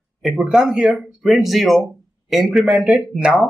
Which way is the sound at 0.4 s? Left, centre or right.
Centre.